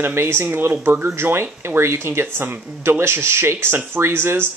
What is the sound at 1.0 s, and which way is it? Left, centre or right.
Speech, right.